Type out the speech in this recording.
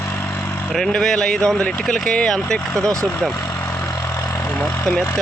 2500 ఇటుకలకి ఎంత ఎక్కుతుందో చూద్దాం. మొత్తం ఎత్తి.